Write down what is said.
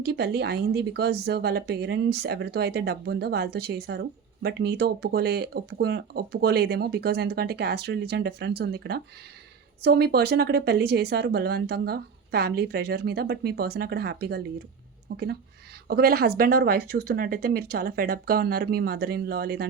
పెళ్లి అయింది because వాళ్ళ పేరెంట్స్ ఎవరితో అయితే డబ్బుందో వాళ్ళతో చేశారు. బట్ మీతో ఒప్పుకోలేదేమో, because ఎందుకంటే caste, religion difference ఉంది ఇక్కడ. సో, మీ పర్సన్ అక్కడ పెళ్లి చేశారు బలవంతంగా ఫ్యామిలీ ప్రెషర్ మీద. But me person అక్కడ హ్యాపీగా లేరు. ఓకేనా? ఒకవేళ husband or wife చూస్తున్నట్టయితే మీరు చాలా ఫెడప్గా ఉన్నారు. మీ mother in law లేదంటే.